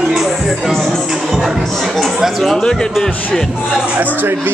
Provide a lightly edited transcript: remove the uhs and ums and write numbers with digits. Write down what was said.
Look at this shit. That's straight.